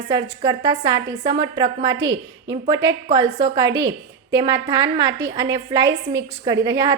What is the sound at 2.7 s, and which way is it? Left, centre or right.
A woman's voice, centre.